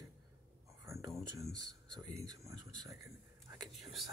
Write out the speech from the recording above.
Overindulgence, so eating too much, which I could use that.